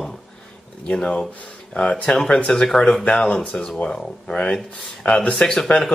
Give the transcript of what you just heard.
You know, Temperance is a card of balance as well, right? The Six of Pentacles.